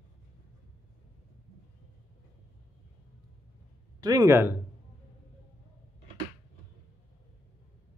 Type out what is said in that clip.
Triangle.